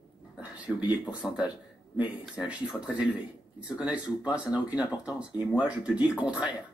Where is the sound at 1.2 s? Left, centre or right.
Centre.